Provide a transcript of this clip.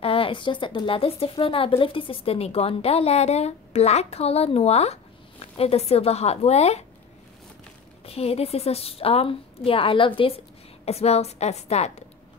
It's just that the leather is different. I believe this is the Negonda leather, black color noir with the silver hardware. Okay, this is a yeah, I love this as well as that.